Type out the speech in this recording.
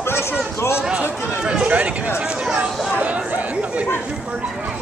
Special gold ticket. My friends tried to get me to, but they were all.